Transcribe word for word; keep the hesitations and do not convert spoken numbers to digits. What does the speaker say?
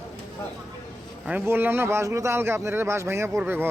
আমি বললাম না বাঁশগুলো তো আলগা, আপনার এটা বাঁশ ভেঙে পড়বে ঘর।